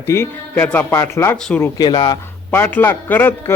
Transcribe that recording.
त्याचा पाठलाग सुरू केला. पाठलाग करत.